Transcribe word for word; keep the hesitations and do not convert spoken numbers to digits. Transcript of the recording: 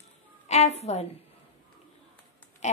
F one.